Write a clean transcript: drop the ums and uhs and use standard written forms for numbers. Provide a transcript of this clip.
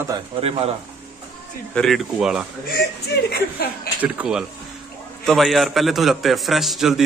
है और ये हमारा रिडकू वाला, चिड़कू वाला। तो भाई यार पहले तो हो जाते हैं फ्रेश जल्दी।